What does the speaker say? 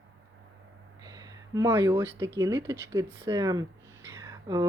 Маю ось такі ниточки, це